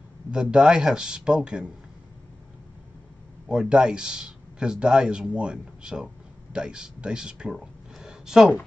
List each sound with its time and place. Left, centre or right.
0.3 s a man's voice: centre
3.4 s a man's voice: centre